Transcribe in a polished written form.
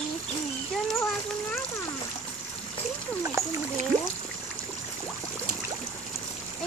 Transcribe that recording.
Yo no hago nada. Yo mete un dedo.